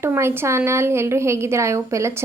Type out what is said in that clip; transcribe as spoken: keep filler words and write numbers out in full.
To my channel. ಎಲ್ಲರೂ ಹೇಗಿದ್ದೀರಾ? I hope ಎಲ್ಲ.